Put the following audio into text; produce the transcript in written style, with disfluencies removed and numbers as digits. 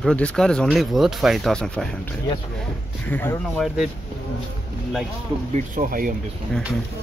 Bro, this car is only worth 5,500. Yes, bro. I don't know why they like to bid so high on this one.